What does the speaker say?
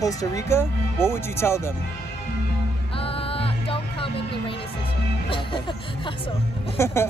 Costa Rica, what would you tell them? Don't come in the rainy season. Okay. That's all.